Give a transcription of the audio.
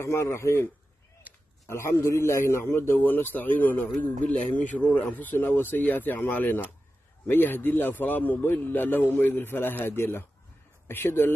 الرحمن الرحيم. الحمد لله نحمده ونستعينه ونعوذ بالله من شرور أنفسنا وسيئات أعمالنا. من يهدي الله فلا مضل له ومن يضلل فلا هادي له. أشهد أن.